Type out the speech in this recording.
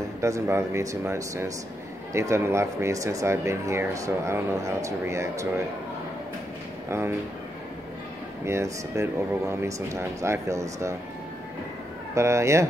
It doesn't bother me too much since they've done a lot for me since I've been here, so I don't know how to react to it. Yeah, it's a bit overwhelming sometimes, I feel as though. But yeah.